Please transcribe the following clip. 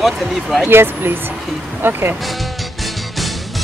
Want to leave, right? Yes, please. Okay. Okay.